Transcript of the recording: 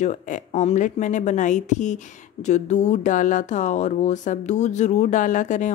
जो ऑमलेट मैंने बनाई थी, जो दूध डाला था और वो सब, दूध ज़रूर डाला करें।